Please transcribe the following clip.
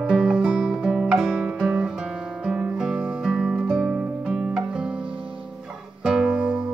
(no speech)